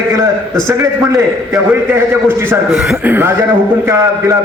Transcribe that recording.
केलं तर सगळेच म्हणले त्या होईल त्या ह्याच्या गोष्टीसारखं. राजाने हुकूम का दिला.